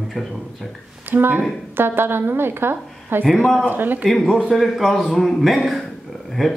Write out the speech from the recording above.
չես լուծեք։ Հիմա դատարանում եք, հա։ Հիմա իմ գործերը կազմում մենք հետ։